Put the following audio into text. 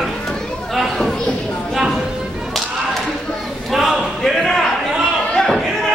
No, get it out! No, get it out!